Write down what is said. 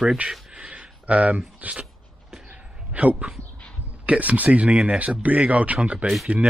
Fridge. Just help get some seasoning in there. It's a big old chunk of beef. You